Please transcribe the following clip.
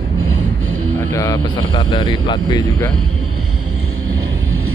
Ada peserta dari plat B juga.